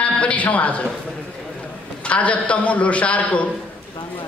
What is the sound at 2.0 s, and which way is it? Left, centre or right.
A man's voice, left.